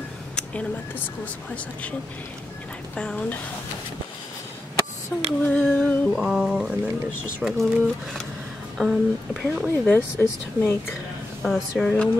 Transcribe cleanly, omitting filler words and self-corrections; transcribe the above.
And I'm at the school supply section, and I found some glue all, and then there's just regular glue. Apparently this is to make a cereal.